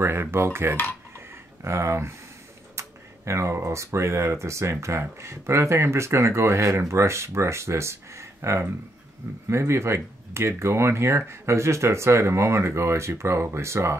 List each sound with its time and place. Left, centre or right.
0.0 s speech: right